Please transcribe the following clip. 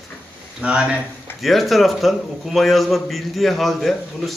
Nane. Diğer taraftan okuma yazma bildiği halde bunu